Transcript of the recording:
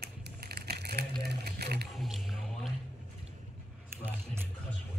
Van Dam is so cool, you know why? His last name's a cuss word.